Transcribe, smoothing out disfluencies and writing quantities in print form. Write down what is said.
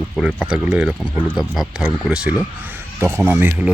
উপরের পাতাগুলো এরকম হলুদ ভাব ধারণ করেছিল। তখন আমি হলো